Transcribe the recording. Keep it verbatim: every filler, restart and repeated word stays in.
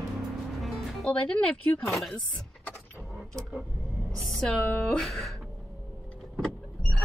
Well, they didn't have cucumbers. So...